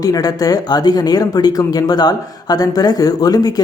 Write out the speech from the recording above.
நடத்த அதிக நேரம் பிடிக்கும் என்பதால் அதன் பிறகு ஒலிம்பிக்கில்.